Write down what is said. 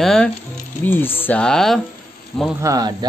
Bisa menghadap.